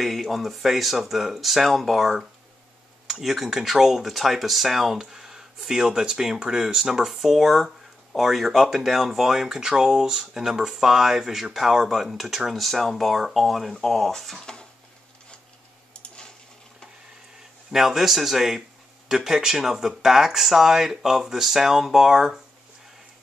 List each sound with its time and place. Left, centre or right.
0.0 s speech: centre
14.4 s dishes: centre
15.9 s a sound: left
17.6 s speech: centre